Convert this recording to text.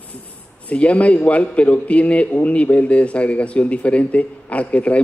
Se llama igual, pero tiene un nivel de desagregación diferente al que traemos.